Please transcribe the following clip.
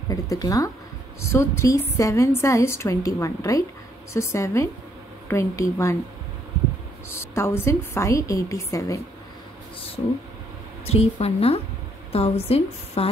எடுத்துக்கலாம். So 3 sevens is 21, right? So 7 21, 1587. So 3 பண்ணால் 15.